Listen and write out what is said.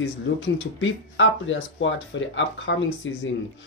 Is looking to beef up their squad for the upcoming season.